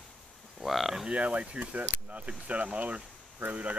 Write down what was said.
Wow. And he had like two sets, and I took the set out my other Prelude I got.